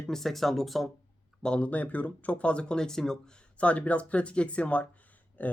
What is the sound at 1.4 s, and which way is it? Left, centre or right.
Speech, left.